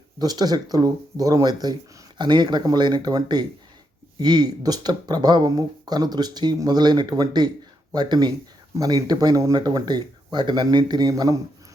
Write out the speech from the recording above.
దుష్టశక్తులు దూరం అవుతాయి. అనేక రకములైనటువంటి ఈ దుష్ట ప్రభావము, కనుదృష్టి మొదలైనటువంటి వాటిని మన ఇంటిపైన ఉన్నటువంటి వాటిని అన్నింటినీ మనం.